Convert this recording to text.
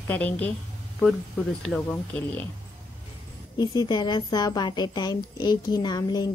करेंगे पूर्व पुरुष लोगों के लिए। इसी तरह सब at a time एक ही नाम लेंगे।